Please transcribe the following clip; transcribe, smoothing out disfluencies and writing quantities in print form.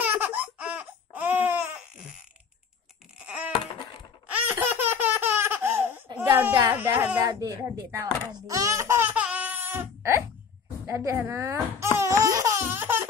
Dah, dah, dah, dah, dik, dah, dik, tawak dah, dik. Eh? Dah, dik, Hana.